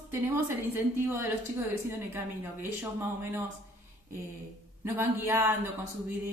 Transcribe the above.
Tenemos el incentivo de los chicos de Creciendo en el Camino, que ellos más o menos nos van guiando con sus videos.